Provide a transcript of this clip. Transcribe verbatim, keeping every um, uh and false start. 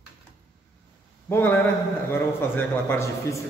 Bom, galera, agora eu vou fazer aquela parte difícil.